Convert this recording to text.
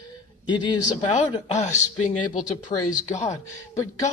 It is about us being able to praise God. But God